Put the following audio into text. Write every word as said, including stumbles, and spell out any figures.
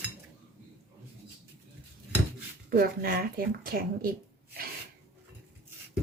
เปลือกหนาแถมแข็งอีก